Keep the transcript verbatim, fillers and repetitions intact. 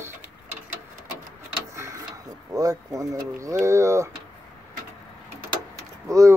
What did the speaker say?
The black one over there. Blue.